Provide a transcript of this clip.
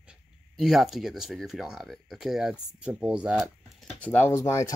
You have to get this figure if you don't have it. Okay, that's simple as that. So that was my